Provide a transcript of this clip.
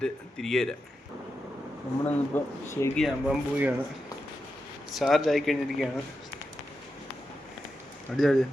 തിരികെ വരാം. നമ്മളിപ്പോൾ ഷേക്ക് ചെയ്യാൻ പോവുകയാണ്. ചാർജ് ആയി കഴിഞ്ഞിരിക്കുകയാണ്. അടി.